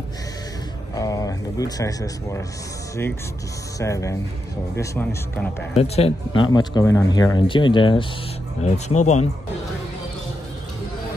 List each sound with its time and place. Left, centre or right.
0.9 s speech: centre
3.8 s speech: centre
5.8 s speech: left